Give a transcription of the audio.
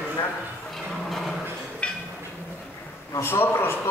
Nosotros.